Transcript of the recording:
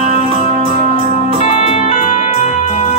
(no speech)